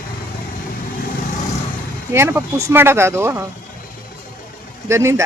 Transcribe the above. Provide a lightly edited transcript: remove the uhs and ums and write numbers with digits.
ಏನಪ್ಪ ಪುಷ್ ಮಾಡೋದ ಅದು ಗನ್ನಿಂದ?